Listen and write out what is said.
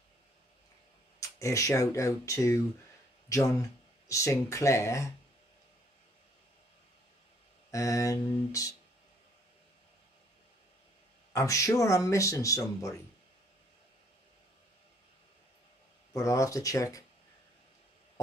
A shout out to John Sinclair. And I'm sure I'm missing somebody, but I'll have to check.